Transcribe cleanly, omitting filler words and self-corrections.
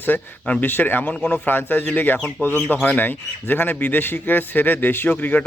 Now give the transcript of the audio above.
কারণ বিশ্বের এমন কোনো ফ্র্যাঞ্চাইজি লিগ এখন পর্যন্ত হয় নাই যেখানে বিদেশিকে ছেড়ে দেশীয় ক্রিকেটার।